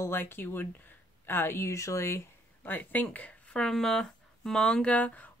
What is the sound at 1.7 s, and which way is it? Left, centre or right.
Speech, left.